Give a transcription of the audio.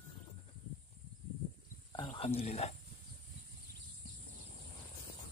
Alhamdulillah.